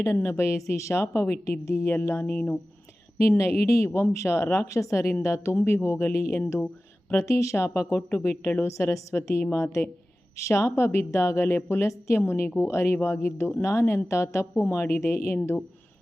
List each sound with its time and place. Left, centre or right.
0.0 s a woman's voice: left
8.6 s a woman's voice: left
12.2 s speech: left